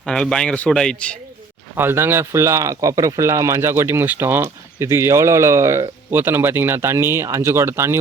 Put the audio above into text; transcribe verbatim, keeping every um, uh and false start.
அதனால் பயங்கர சூடாயிடுச்சு. அவ்வளோதாங்க, ஃபுல்லாக கொப்பரை ஃபுல்லாக மஞ்சா கொட்டி முடிச்சிட்டோம். இது எவ்வளோ எவ்வளோ ஊற்றணும் பார்த்தீங்கன்னா தண்ணி அஞ்சு குடம் தண்ணி.